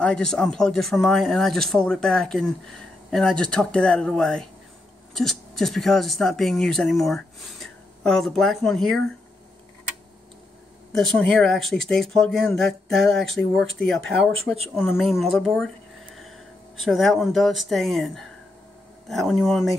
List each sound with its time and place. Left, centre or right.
0.0 s speech: centre
10.9 s speech: centre
14.8 s speech: centre
16.8 s speech: centre